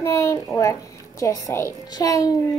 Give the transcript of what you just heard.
Name, or just say change.